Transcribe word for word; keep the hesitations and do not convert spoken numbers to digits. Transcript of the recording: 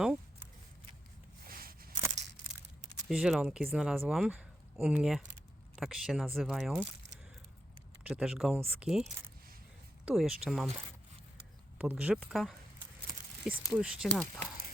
Zielonki znalazłam. U mnie tak się nazywają. Czy też gąski. Tu jeszcze mam podgrzybka. I spójrzcie na to.